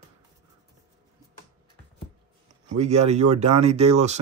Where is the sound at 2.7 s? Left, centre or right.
Centre.